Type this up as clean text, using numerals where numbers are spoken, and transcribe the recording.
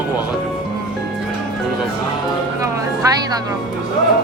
와가지고. 잠깐만, 다행이다 그럼.